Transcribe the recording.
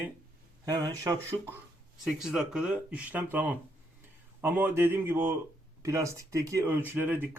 Hemen şak şuk 8 dakikada işlem tamam. Ama dediğim gibi o plastikteki ölçülere dikkat.